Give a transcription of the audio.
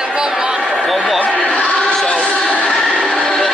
1-1. 1-1. So, what